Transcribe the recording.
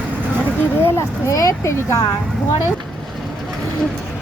কি রেল আসছে? তেরিকা ঘরে।